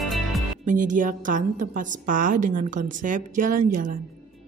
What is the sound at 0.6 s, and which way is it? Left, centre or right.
A woman's voice, right.